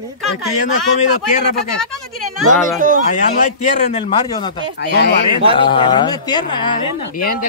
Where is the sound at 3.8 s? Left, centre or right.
Centre.